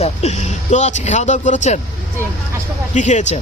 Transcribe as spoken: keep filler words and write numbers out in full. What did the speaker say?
তো আজকে খাওয়া দাওয়া করেছেন? কি খেয়েছেন?